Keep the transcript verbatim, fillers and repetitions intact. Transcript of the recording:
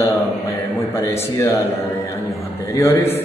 Muy parecida a la de años anteriores.